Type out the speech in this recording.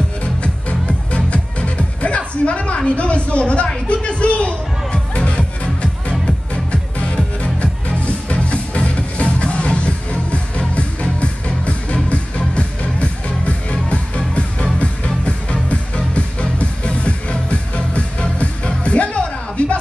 Ragazzi, ma le mani dove sono? Dai, tutte su! E allora, vi